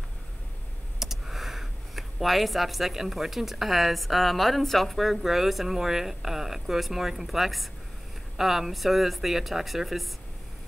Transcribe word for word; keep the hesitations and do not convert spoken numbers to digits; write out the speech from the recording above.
Why is AppSec important? As uh, modern software grows and more uh, grows more complex, um, so does the attack surface.